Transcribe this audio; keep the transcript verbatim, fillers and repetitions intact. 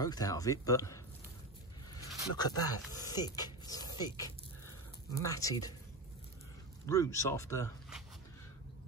Growth out of it, but look at that thick, thick, matted roots after.